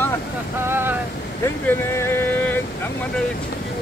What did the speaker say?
해변에 낭만을 즐기고.